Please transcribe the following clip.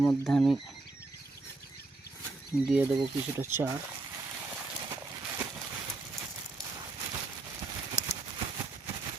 মধ্যে আমি দিয়ে দেবো কিছুটা চার।